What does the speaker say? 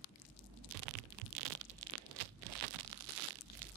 (no speech)